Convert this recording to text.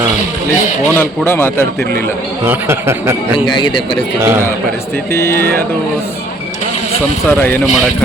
At least ಫೋನಲ್ಲಿ ಕೂಡ ಮಾತಾಡ್ತಿರ್ಲಿಲ್ಲ. ಹಂಗಾಗಿದೆ ಪರಿಸ್ಥಿತಿ. ಪರಿಸ್ಥಿತಿ ಅದು ಸಂಸಾರ, ಏನು ಮಾಡೋಕೆ.